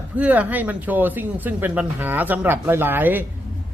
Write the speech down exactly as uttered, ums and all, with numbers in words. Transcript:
เพื่อให้มันโชว์ซึ่งซึ่งเป็นปัญหาสำหรับหลาย ๆ